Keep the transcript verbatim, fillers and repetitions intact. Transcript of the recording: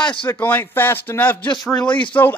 Bicycle ain't fast enough, just release old